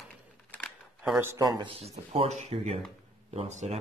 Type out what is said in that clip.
Hoverstorm versus the Porsche. Here we go. They're all set up.